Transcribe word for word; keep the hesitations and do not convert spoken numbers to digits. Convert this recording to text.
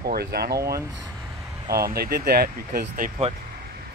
Horizontal ones. Um, they did that because they put